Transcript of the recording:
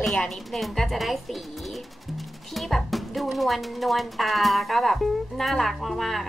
ลี่ยนิดนึงก็จะได้สี ที่แบบดูนวลนวลตาแล้วก็แบบน่ารักมากๆ